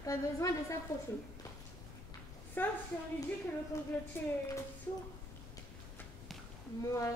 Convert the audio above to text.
Pas besoin de s'approcher. Sauf si on lui dit que le coquetier est sourd. Moi.